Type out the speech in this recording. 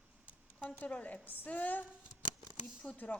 컨트롤 X, if 들어가.